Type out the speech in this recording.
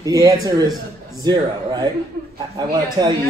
The answer is zero, right? I want to tell you.